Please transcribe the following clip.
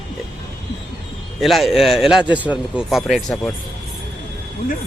ఎలా చేస్తున్నారు మీకు కోఆపరేట్ సపోర్ట్? ఉంది.